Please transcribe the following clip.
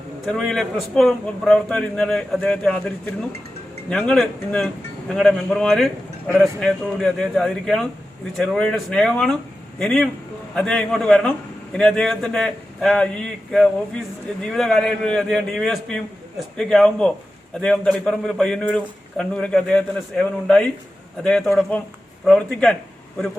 ചെറുപുഴയിലെ press forum പ്രവർത്തകർ ഇന്നലെ അദ്ദേഹത്തെ ആദരിച്ചിരുന്നു. ഞങ്ങൾ ഇന്ന് ഞങ്ങളുടെ മെമ്പർമാർ വളരെ സ്നേഹത്തോടുകൂടി അദ്ദേഹത്തെ ആദരിക്കുകയാണ്. ഇത് ചെറുപുഴയുടെ സ്നേഹമാണ്. ഇനിയും അദ്ദേഹം ഇങ്ങോട്ട് വരണം. ഇനി അദ്ദേഹത്തിന്റെ ഈ ഓഫീസ് ജീവിത കാലയളവിൽ അദ്ദേഹം ഡിവൈഎസ്പിയും SP ഒക്കെ ആകുമ്പോൾ അദ്ദേഹം തളിപ്പറമ്പിൽ, പയ്യന്നൂരും കണ്ണൂരൊക്കെ അദ്ദേഹത്തിന്റെ സേവനം ഉണ്ടായി. അദ്ദേഹത്തോടൊപ്പം പ്രവർത്തിക്കാൻ ഒരു